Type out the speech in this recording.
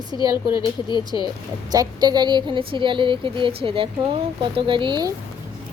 Serial করে রেখে দিয়েছে। চারটে গাড়ি এখানে সিরিয়ালে রেখে দিয়েছে। দেখো কত গাড়ি।